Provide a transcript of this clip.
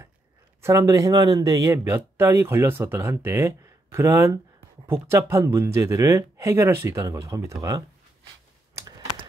사람들이 행하는 데에 몇 달이 걸렸었던 한때 그러한 복잡한 문제들을 해결할 수 있다는 거죠, 컴퓨터가.